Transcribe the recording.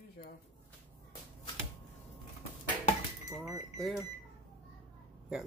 Right there. Got